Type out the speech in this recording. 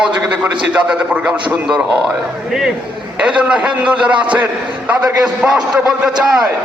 সহযোগিতা করেছি যাতে প্রোগ্রাম সুন্দর হয়। এই জন্য হিন্দু যারা আছেন তাদেরকে স্পষ্ট বলতে চাই।